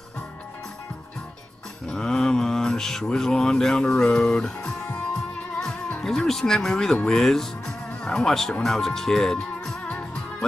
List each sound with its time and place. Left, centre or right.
1.9 s speech: centre
8.6 s music: centre